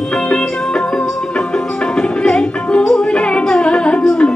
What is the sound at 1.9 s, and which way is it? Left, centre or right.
Music, centre.